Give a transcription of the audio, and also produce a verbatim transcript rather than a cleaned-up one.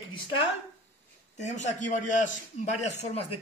Cristal. Tenemos aquí varias, varias formas de